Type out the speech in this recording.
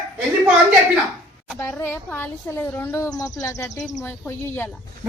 వెళ్ళిపో అని చెప్పిన. బర్రె పాలిస్తలేదు, రెండు మోపుల గడ్డి కొయ్యి ఇయ్యాల.